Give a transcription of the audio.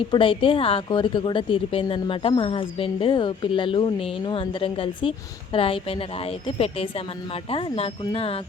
ఇప్పుడైతే ఆ కోరిక కూడా తీరిపోయిందనమాట. మా హస్బెండ్, పిల్లలు, నేను అందరం కలిసి రాయి పైన రాయి అయితే పెట్టేశామన్నమాట. నాకున్న.